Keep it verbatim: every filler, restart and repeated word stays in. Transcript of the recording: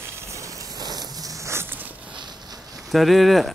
Där är det.